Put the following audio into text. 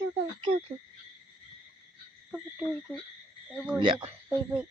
ഇല്ല. പോയി.